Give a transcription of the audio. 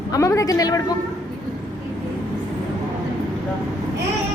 అమ్మమ్మ దగ్గర నిలబడిపో.